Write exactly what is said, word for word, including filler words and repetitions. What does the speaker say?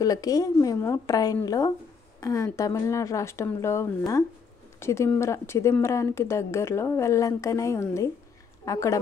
లకి మేము ట్రైన్లో తమిళనాడు రాష్ట్రంలో ఉన్న చిదంబర చిదంబరానికి దగ్గరలో వెల్లంకనై ఉంది. అక్కడ.